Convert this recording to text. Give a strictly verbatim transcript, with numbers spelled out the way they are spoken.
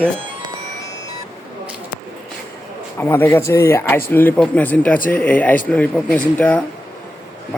আমাদের কাছে এই আইস ললিপপ মেশিনটা আছে। এই আইস ললিপপ মেশিনটা।